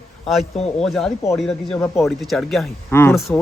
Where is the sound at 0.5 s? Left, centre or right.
Centre.